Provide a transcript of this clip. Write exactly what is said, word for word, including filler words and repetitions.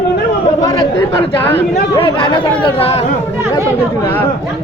திருப்பி நான் என்ன சொல்றேன் சொல்றா? என்ன சொல்றேன்?